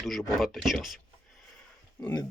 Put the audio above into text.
Дуже багато часу. Ну, не.